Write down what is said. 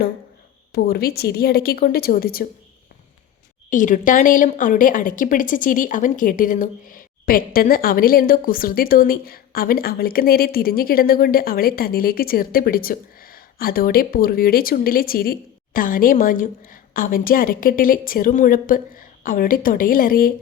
പൂർവി ചിരി അടക്കിക്കൊണ്ട് ചോദിച്ചു. ഇരുട്ടാണേലും അവളുടെ അടക്കി പിടിച്ച ചിരി അവൻ കേട്ടിരുന്നു. പെട്ടെന്ന് അവനിൽ എന്തോ കുസൃതി തോന്നി. അവൻ അവൾക്ക് നേരെ തിരിഞ്ഞു കിടന്നുകൊണ്ട് അവളെ തന്നിലേക്ക് ചേർത്ത് പിടിച്ചു. അതോടെ പൂർവിയുടെ ചുണ്ടിലെ ചിരി താനേ മാഞ്ഞു. അവന്റെ അരക്കെട്ടിലെ ചെറുമുഴപ്പ് അവളുടെ തൊടയിലറിയെ.